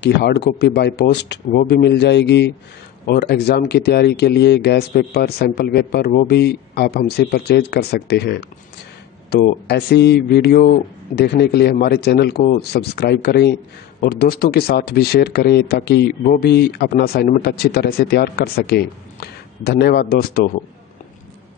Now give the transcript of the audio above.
की hard copy by post वो भी मिल जाएगी और एग्ज़ाम की तैयारी के लिए gas paper, sample paper वो भी आप हमसे परचेज कर सकते हैं। तो ऐसी वीडियो देखने के लिए हमारे चैनल को सब्सक्राइब करें और दोस्तों के साथ भी शेयर करें ताकि वो भी अपना असाइनमेंट अच्छी तरह से तैयार कर सकें। धन्यवाद दोस्तों।